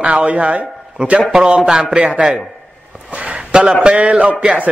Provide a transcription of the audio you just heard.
ឲ្យហើយ អញ្ចឹងព្រមតាមព្រះទៅ។ តែពេលអុកៈ។